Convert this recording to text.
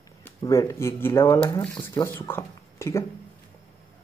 Wait, ये गीला वाला है, उसके बाद सूखा, ठीक है।